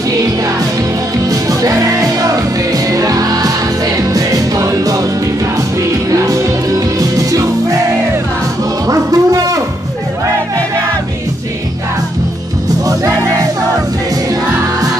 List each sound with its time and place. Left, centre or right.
1.3 s music: right
6.0 s music: right
8.8 s music: right